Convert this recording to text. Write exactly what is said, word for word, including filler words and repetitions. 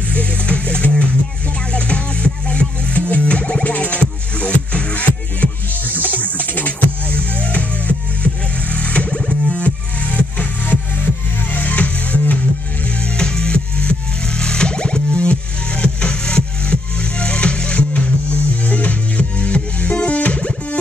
See your sneakers work. Girls get on the dance floor and let me see your sneakers work.